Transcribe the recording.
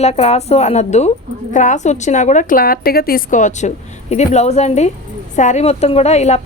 ఇలా క్రాస్ అనద్దు, క్రాస్ వచ్చినా కూడా క్లారిటీగా తీసుకోవచ్చు. ఇది బ్లౌజ్ అండి. శారీ మొత్తం కూడా ఇలా.